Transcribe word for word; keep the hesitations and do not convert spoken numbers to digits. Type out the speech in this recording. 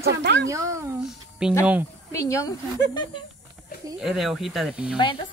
Piñón. Piñón. Piñón. Sí. Es de hojita de piñón.